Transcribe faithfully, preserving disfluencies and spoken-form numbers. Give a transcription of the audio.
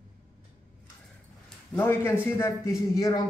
Now you can see that this is here on.